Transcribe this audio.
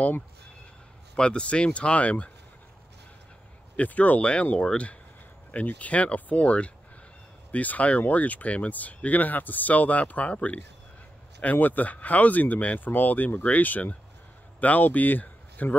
Home. But at the same time, if you're a landlord and you can't afford these higher mortgage payments, you're going to have to sell that property. And with the housing demand from all the immigration, that will be converted.